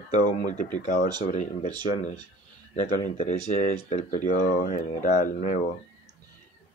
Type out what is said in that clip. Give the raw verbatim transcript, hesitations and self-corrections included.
Multiplicador sobre inversiones, ya que los intereses del periodo generan nuevo.